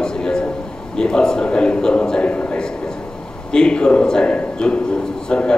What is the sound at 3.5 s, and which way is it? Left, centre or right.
A man's voice, left.